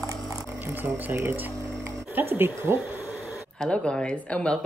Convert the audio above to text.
I'm so excited. That's a big cup. Hello guys, and welcome.